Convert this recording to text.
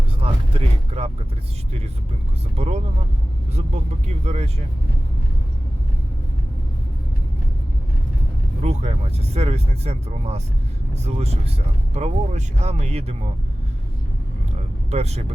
Знак 3.34, зупинку заборонено з обох боків, до речі. Рухаємося. Сервісний центр у нас залишився праворуч, а ми їдемо перший.